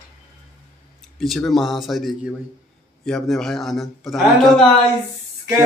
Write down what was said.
पीछे पे महाशय देखिए भाई, ये अपने भाई आनंद, पता नहीं हेलो गाइस।